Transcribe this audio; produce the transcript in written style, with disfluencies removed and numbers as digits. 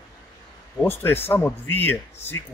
Postoje samo dvije sigurne.